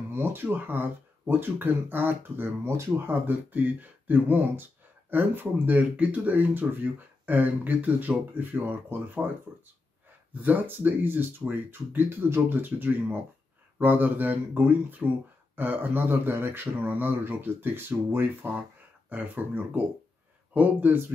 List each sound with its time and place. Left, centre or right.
0.1 s speech: right
10.3 s speech: right